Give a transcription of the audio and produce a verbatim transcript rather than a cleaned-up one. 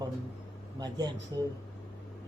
คนมาแย่งซื้อ